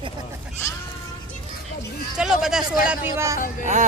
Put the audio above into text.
ચલો બધા સોડા પીવા.